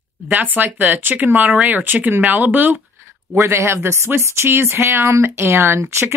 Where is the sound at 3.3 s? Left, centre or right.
Right.